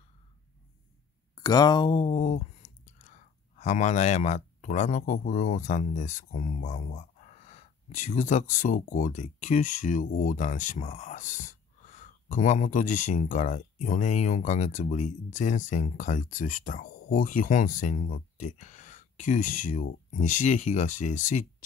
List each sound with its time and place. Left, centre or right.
1.3 s speech: centre